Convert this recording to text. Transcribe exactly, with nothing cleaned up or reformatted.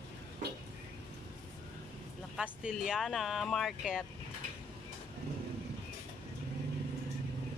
La Castellana Market.